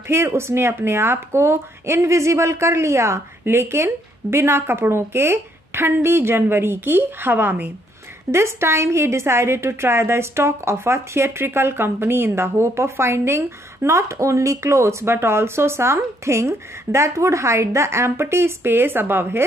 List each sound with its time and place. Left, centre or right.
0.1 s speech: right
8.3 s speech: right